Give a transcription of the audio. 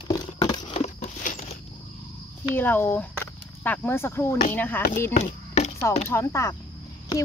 ที่เรา ตักเมื่อสักครู่นี้นะคะ ดิน2ช้อนตัก